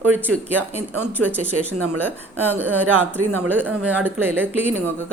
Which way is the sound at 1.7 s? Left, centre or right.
Right.